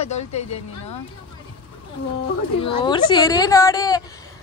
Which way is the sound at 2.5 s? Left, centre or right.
Centre.